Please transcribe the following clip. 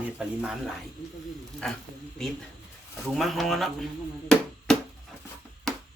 ปริมาณหลาย อ่ะ ปิด เอาถุงมาห่อเนาะ